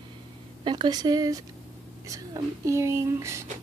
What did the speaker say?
Necklaces, some earrings.